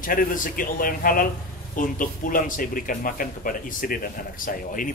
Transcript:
Cari rezeki Allah yang halal untuk pulang saya berikan makan kepada istri dan anak saya. Oh, ini.